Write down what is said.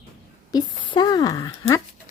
พิซซ่าฮัท